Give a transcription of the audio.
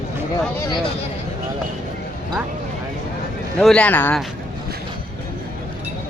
నువ్వు లేనా?